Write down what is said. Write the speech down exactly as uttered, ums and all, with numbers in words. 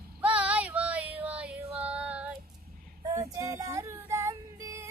Vay vay vay vay. Ötelerden bir.